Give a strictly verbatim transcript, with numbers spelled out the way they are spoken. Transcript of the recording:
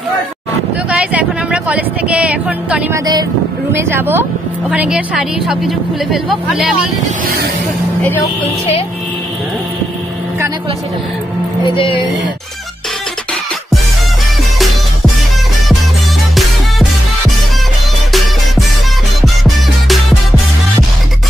তো গাইজ এখন আমরা কলেজ থেকে এখন তনিমাদের রুমে যাব, ওখানে গিয়ে শাড়ি সবকিছু খুলে ফেলবো। খুলে আমি এই যে ও খুলছে, কানে খোলা সেটা এই যে।